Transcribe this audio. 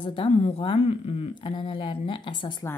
Da muğam ənənələrinə əsaslanır.